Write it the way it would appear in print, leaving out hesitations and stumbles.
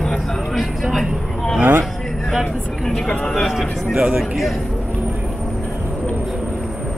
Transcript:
Ha? Da, bisekine. Da, dakika.